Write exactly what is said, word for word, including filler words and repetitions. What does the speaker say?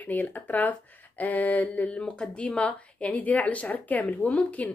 حنايا الأطراف، آه المقدمة، يعني ديرها على شعرك كامل. هو ممكن.